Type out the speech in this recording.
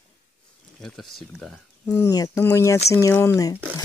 Это всегда. Нет, ну мы неоцененные.